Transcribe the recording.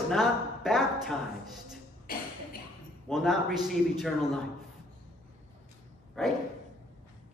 Not baptized will not receive eternal life. Right?